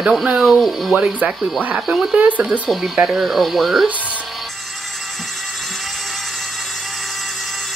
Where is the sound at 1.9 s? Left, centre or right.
Centre.